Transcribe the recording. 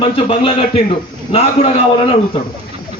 మంచి బంగ్లా కట్టిండు, నాకు కూడా కావాలని అడుగుతాడు.